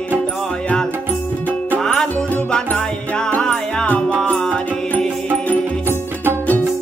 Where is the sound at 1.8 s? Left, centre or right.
Centre; by 6.0 s left.